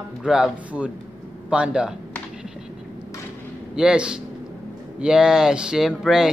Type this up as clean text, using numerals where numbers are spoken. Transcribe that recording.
Grab Food Panda. Yes. Yes, siyempre.